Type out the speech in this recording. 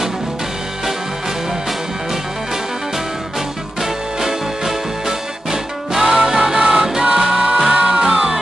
No, no, no, no.